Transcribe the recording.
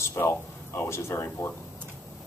Spell, which is very important.